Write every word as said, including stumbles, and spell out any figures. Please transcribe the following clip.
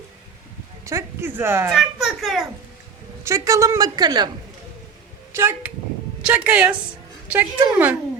Çok güzel. Çak bakalım. Çakalım bakalım. Çak. Çak Ayaz. Çaktın mı?